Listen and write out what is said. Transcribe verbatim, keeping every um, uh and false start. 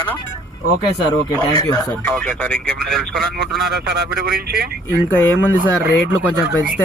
Okay sir, okay, thank you sir. Okay sir, ఇంకేమైనా తెలుసుకోవాలనుకుంటున్నారా sir Rapido గురించి? ఇంకా ఏముంది సార్, రేట్లు కొంచెం పెంచితే.